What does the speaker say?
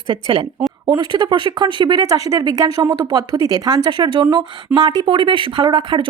ছিলেন। অনুষ্ঠিত প্রশিক্ষণ শিবিরে চাষিদের বিজ্ঞানসম্মত পদ্ধতিতে ধান চাষের জন্য মাটি পরিবেশ ভালো রাখার।